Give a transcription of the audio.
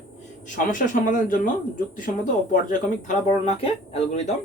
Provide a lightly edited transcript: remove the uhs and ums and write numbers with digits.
সমস্যা সমাধানের জন্য যুক্তিসম্মত ও পর্যায়ক্রমিক ধারা বর্ণনাকে অ্যালগরিদম।